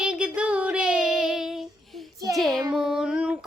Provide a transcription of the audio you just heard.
দূরে, যেমন।